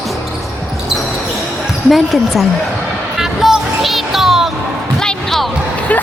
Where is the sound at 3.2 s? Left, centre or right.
Centre.